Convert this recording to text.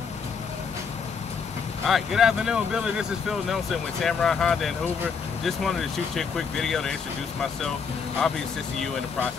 All right, good afternoon, Billy. This is Phil Nelson with Tameron Honda in Hoover. Just wanted to shoot you a quick video to introduce myself. I'll be assisting you in the process.